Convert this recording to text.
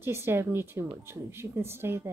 Disturbing you too much, Luce. You can stay there.